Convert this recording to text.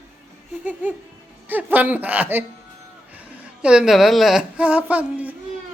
ฟันหาย ก็เล่นแบบนั้นแหละหาฟัน